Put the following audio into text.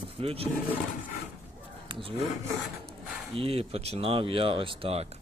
Включений звук. І починав я ось так.